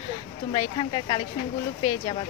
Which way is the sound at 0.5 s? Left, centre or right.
Centre.